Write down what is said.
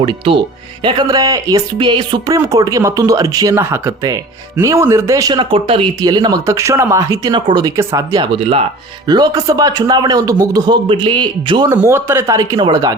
ಮೂಡಿತ್ತು. ಯಾಕಂದ್ರೆ SBI supreme ಕೋರ್ಟ್ಗೆ ಮತ್ತೊಂದು ಅರ್ಜಿಯನ್ನ ಹಾಕುತ್ತೆ. ನೀವು ನಿರ್ದೇಶನ ಕೊಟ್ಟ ರೀತಿಯಲ್ಲಿ ನಮಗೆ ತಕ್ಷಣ ಮಾಹಿತಿನ ಕೊಡೋದಕ್ಕೆ ಸಾಧ್ಯ ಆಗೋದಿಲ್ಲ. ಲೋಕಸಭಾ ಚುನಾವಣೆ ಒಂದು ಮುಗ್ದು ಹೋಗ್ಬಿಡ್ಲಿ, ಜೂನ್ 30ನೇ ತಾರೀಕಿನ ಒಳಗಾಗಿ.